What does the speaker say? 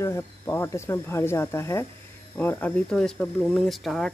जो है पॉट इसमें भर जाता है। और अभी तो इस पर ब्लूमिंग स्टार्ट।